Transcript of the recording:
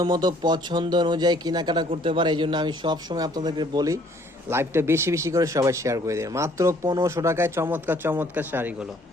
মতো পছন্দ অনুযায়ী কেনাকাটা করতে পারে। এই জন্য আমি সবসময় আপনাদেরকে বলি, লাইভটা বেশি বেশি করে সবাই শেয়ার করে দিন। মাত্র 1500 টাকায় চমৎকার চমৎকার শাড়িগুলো।